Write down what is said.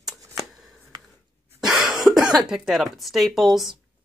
I picked that up at Staples.